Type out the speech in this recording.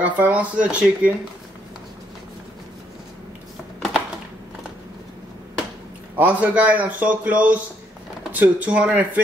I got 5 ounces of chicken. Also, guys, I'm so close to 250.